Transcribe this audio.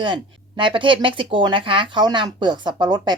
อนๆ ในประเทศเม็กซิโกนะคะ เขานำเปลือกสับปะรดไป